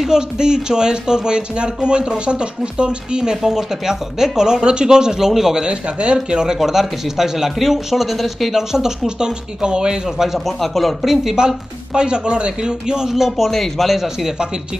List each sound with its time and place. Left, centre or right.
0.0 s speech: centre
5.6 s speech: right; by 8.6 s centre
8.7 s speech: centre
10.0 s speech: centre
10.4 s speech: centre
11.2 s speech: centre
13.4 s speech: centre